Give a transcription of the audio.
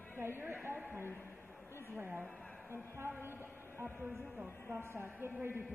Yair Elkind, Israel, and Khalid Abdulzhukov, Russia. Get ready,